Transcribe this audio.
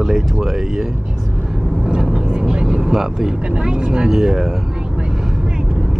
លេធ្វើអីទេណាទី Yeah.